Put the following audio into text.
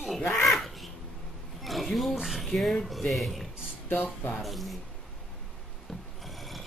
Ah! You scared the stuff out of me.